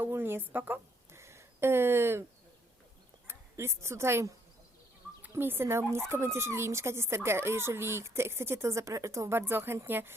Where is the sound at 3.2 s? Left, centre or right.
Right.